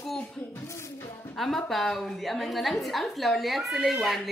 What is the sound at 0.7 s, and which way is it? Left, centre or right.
Music, left.